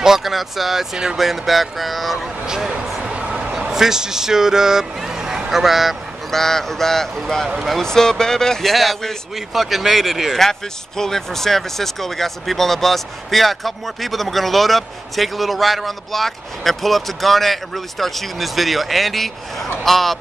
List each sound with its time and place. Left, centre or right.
0.0 s speech: centre
2.4 s speech: centre
3.0 s a sound: right
3.7 s speech: centre
5.5 s speech: centre
6.3 s speech: centre
8.7 s speech: centre
11.0 s speech: centre